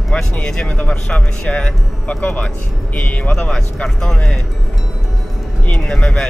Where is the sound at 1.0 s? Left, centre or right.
Centre.